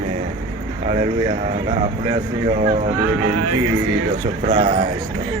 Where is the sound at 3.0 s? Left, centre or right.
Right.